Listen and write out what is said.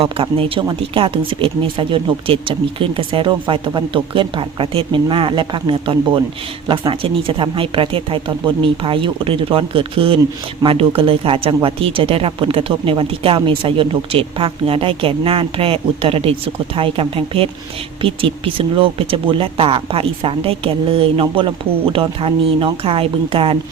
อบกับในช่วงวันที่ 9 ถึง 11 เมษายน 67 จะมีคลื่นกระแสร่มฝ่ายตะวันตกเคลื่อนผ่านประเทศเมียนมาและภาคเหนือตอนบน ลักษณะเช่นนี้จะทำให้ประเทศไทยตอนบนมีพายุฤดูร้อนเกิดขึ้น มาดูกันเลยค่ะ จังหวัดที่จะได้รับผลกระทบในวันที่ 9 เมษายน 67 ภาคเหนือได้แก่น่าน แพร่ อุตรดิตถ์ สุโขทัย กำแพงเพชร พิจิตร พิษณุโลก เพชรบูรณ์ และตาก ภาคอีสานได้แก่เลย หนองบัวลำพู อุดรธานี หนองคาย บึงกาฬ